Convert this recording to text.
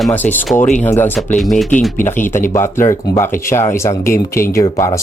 Naman sa scoring hanggang sa playmaking, pinakita ni Butler kung bakit siya ang isang game changer para